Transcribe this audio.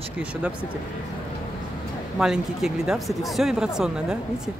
Еще, да, кстати? Маленькие кегли, да, кстати, все вибрационное, да, видите?